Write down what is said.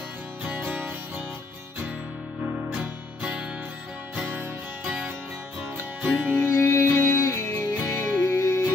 Free.